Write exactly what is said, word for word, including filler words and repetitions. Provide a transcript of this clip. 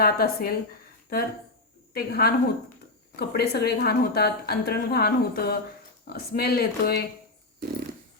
जात असेल तर ते घाण होत, कपडे सगळे घाण होतात, अंथरूण घाण होतं, स्मेल येतोय.